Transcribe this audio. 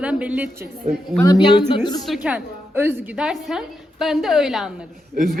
Belli edeceksin. Bana bir anda Niyetiniz? durup dururken Özgü dersen ben de öyle anlarım. Özgü.